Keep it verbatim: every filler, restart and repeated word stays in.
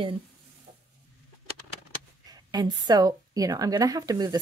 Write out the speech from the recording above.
In. And so, you know, I'm gonna have to move this.